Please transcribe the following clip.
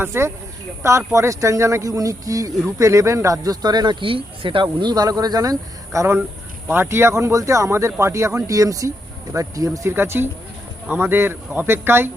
আসে, তারপরে স্ট্যান্ডা নাকি উনি কি রূপে নেবেন রাজ্য স্তরে না কি, সেটা উনিই ভালো করে জানেন। কারণ পার্টি এখন বলতে আমাদের পার্টি এখন টিএমসি, এবার টিএমসির কাছেই আমাদের অপেক্ষায়।